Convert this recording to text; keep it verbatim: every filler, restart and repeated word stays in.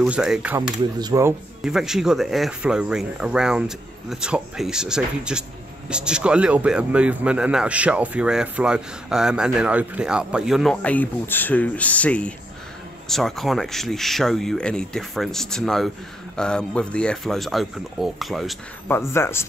That it comes with as well. You've actually got the airflow ring around the top piece, so if you just, it's just got a little bit of movement and that'll shut off your airflow, um, and then open it up, but you're not able to see, so I can't actually show you any difference to know um, whether the airflow is open or closed. But that's